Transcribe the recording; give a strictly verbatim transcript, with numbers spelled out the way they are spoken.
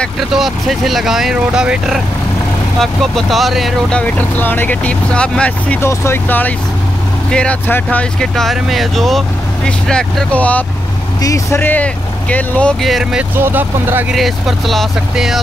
Tractor तो अच्छे से लगाएं। रोटावेटर आपको बता रहे हैं रोटावेटर चलाने के टिप्स। आप मैसी दो सौ इकतालीस तेरह छः अट्ठाईस के टायर में है जो, इस ट्रैक्टर को आप तीसरे के लो गियर में चौदह पंद्रह की रेस पर चला सकते हैं।